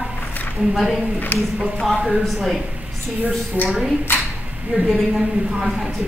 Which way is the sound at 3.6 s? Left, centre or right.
Left.